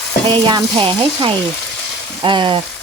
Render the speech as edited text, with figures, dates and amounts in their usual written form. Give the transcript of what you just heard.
พยายามแผ่ให้ไข่